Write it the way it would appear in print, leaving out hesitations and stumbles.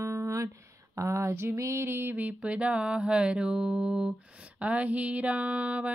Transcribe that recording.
आज मेरी विपदा हरो। अहि रावण।